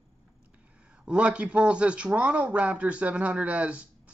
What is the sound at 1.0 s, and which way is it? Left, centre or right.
Speech, centre.